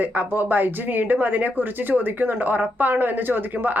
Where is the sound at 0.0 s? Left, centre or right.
Right.